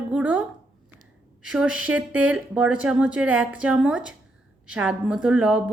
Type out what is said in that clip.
গুঁড়ো, সর্ষের তেল বড় চামচের 1 চামচ, স্বাদ মতো লবণ।